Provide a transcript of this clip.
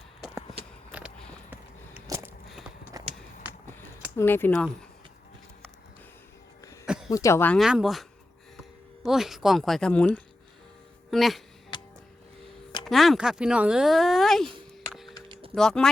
มึงแน่พี่น้อง มึงเจ้าว่างามบ่ โอ้ยกล้องข่อยกะหมุน มึงแน่ งามคักพี่น้องเอ้ย ดอกไม้